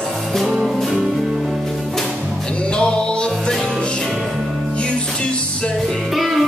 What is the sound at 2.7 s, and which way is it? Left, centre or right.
Music, centre.